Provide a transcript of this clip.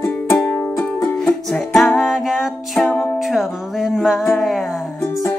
Say, I got trouble, trouble in my eyes.